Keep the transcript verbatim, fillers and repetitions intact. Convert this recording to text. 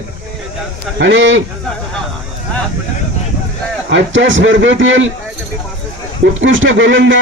आणि आजच्या स्पर्धेतील उत्कृष्ट गोलंदाज.